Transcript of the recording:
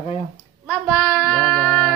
Kayo. Bye-bye. Bye-bye.